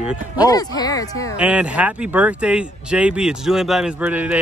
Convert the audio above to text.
Look at his hair too. And happy birthday, JB. It's Julian Blackmon's birthday today.